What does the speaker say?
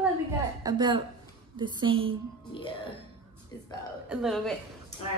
We got about the same. Yeah, it's about a little bit.